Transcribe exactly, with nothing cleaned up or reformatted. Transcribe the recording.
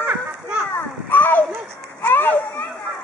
Eight. Eight.